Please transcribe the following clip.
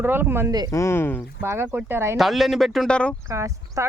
రోజులకు మంది బాగా కొట్టారు. అయినా తళ్ళు ఎన్ని పెట్టుంటారు?